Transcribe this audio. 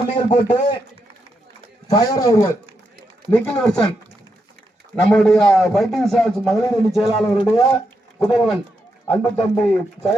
புள்ளிகள் போட்டு ஃபயர் அவர்கள் நிக்கில் வர்சன் நம்முடைய ஃபைட்டிங் ஸ்டார்ஸ் மகளிர் அணி செயலாளருடைய புதல்வன் அன்பு தம்பி.